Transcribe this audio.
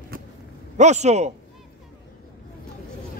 Rosso!